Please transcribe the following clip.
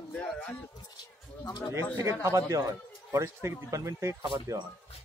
এর থেকে খাবার দেওয়া হয়, ফরেস্ট থেকে, ডিপার্টমেন্ট থেকে খাবার দেওয়া হয়।